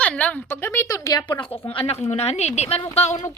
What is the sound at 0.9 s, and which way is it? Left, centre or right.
Speech, left.